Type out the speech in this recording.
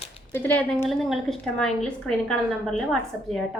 അപ്പോൾ ഇതിലേതെങ്കിലും നിങ്ങൾക്ക് ഇഷ്ടമായെങ്കിൽ സ്ക്രീനിൽ കാണുന്ന നമ്പറിൽ വാട്സപ്പ് ചെയ്യാം കേട്ടോ.